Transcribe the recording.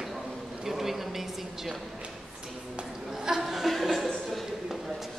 You're doing amazing job.